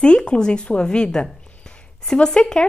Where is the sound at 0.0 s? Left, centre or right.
Left.